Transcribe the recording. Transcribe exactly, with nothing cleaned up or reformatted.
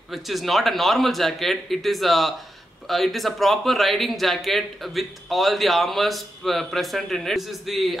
Which is not a normal jacket. It is a uh, it is a proper riding jacket with all the armors uh, present in it. This is the